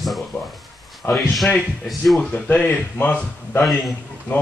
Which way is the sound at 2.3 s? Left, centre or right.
Centre.